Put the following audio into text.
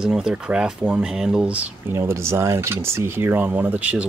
In with their Kraftform handles, you know, the design that you can see here on one of the chisel